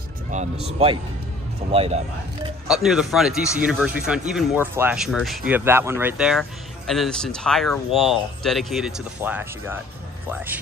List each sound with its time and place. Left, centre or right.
0.3 s speech: right
1.7 s speech: right
2.7 s speech: centre